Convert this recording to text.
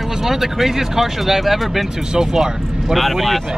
It was one of the craziest car shows I've ever been to so far. What do you think?